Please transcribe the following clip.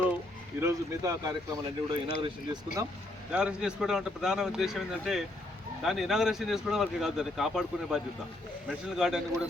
ఈరోజు మిగతా కార్యక్రమాలన్నీ కూడా ఇనాగ్రేషన్ చేసుకుందాం. ఇనాగ్రేషన్ చేసుకోవడం అంటే ప్రధాన ఉద్దేశం ఏంటంటే దాన్ని ఇనాగ్రేషన్ చేసుకోవడం వరకే కాదు, దాన్ని కాపాడుకునే బాధ్యత. మెడిసినల్ గార్డెన్ కూడా.